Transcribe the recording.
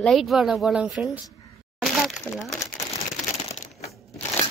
Light பண்ண போகலாம் friends. Unbox பண்ணலாம்.